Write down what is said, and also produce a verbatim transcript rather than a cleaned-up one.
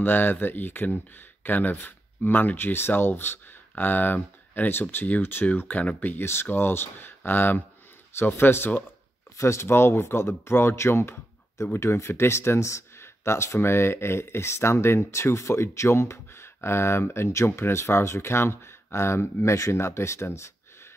There that you can kind of manage yourselves, um, and it's up to you to kind of beat your scores. Um, so first of, first of all, we've got the broad jump that we're doing for distance. That's from a, a, a standing two-footed jump, um, and jumping as far as we can, um, measuring that distance.